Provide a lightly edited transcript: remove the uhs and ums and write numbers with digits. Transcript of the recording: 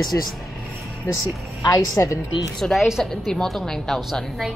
This is the i70. So the i70 mo tong 9,000.